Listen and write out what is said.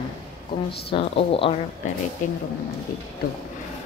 Kung sa OR, operating room naman dito.